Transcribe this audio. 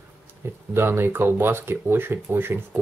Данные колбаски очень-очень вкусные.